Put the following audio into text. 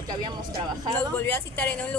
Que habíamos trabajado. Nos volvió a citar en un